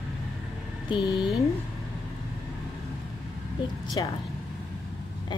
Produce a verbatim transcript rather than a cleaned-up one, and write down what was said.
तीन, एक चार।